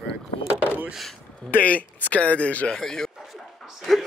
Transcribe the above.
Un gros push. D, tu connais déjà.